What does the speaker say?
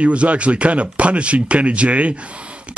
He was actually kind of punishing Kenny J.